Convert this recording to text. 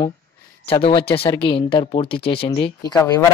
చదువు వచ్చేసరికి ఇంటర్ పూర్తి చేసింది. ఇక వివరాలు.